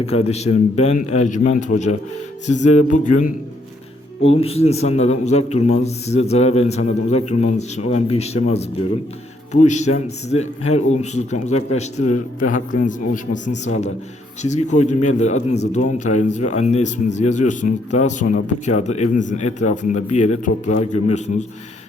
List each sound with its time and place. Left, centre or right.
0.0 s a man's voice: left
4.4 s a man's voice: left